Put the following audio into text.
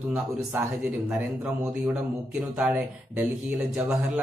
ഒരു സാഹചര്യം നരേന്ദ്രമോദിയുടെ മൂക്കിനു താഴെ ഡൽഹിയിലെ ജവഹർലാൽ